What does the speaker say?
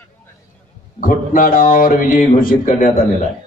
घुटना डावावर विजयी घोषित करण्यात आलेला आहे.